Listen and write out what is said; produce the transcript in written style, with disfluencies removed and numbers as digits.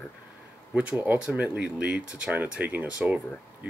Which will ultimately lead to China taking us over.